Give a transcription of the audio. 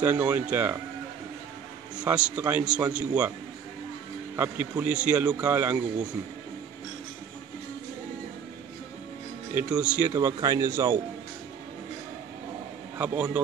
9. Fast 23 Uhr. Hab die Polizia Lokal angerufen. Interessiert aber keine Sau. Hab auch noch